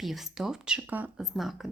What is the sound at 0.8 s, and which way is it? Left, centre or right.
Speech, right.